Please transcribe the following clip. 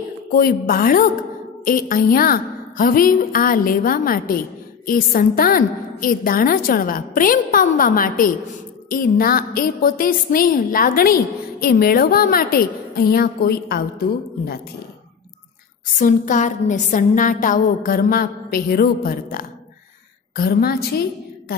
કોઈ બાળક એ અહીંયા હવે આ લેવા માટે, એ સંતાન એ દાણા ચણવા, પ્રેમ પામવા માટે, એ ના એ પોતે સ્નેહ લાગણી એ મેળવવા માટે અહીંયા કોઈ આવતું નથી. સુનકાર ને સન્નાટાઓ ઘરમાં પહેરો ભરતા. ઘરમાં છે.